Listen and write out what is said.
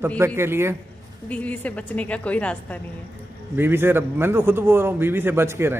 तब तक के लिए बीवी से बचने का कोई रास्ता नहीं है। बीवी से, मैंने तो खुद बोल रहा हूँ, बीवी से बच के रहें।